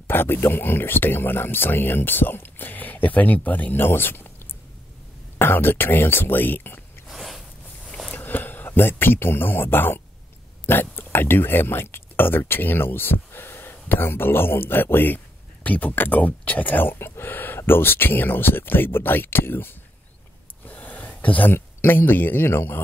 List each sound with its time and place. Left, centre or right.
0.0 s speech: left
3.8 s speech: left
5.4 s speech: left
7.1 s a sound: centre
8.1 s speech: left
17.1 s a sound: left
17.6 s speech: left
20.6 s a sound: left
21.5 s speech: left